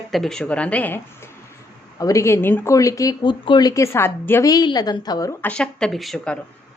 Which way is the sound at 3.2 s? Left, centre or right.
Left.